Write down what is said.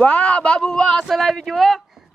વાહ બાબુ વાહ, અસલ આવી ગયો.